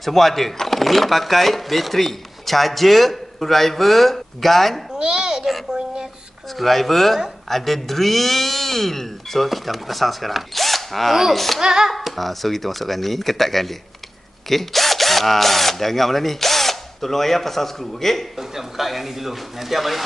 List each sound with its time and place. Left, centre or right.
0.0 s speech: centre
4.9 s babbling: right
6.6 s speech: centre
11.6 s music: right
11.9 s speech: centre
18.8 s speech: centre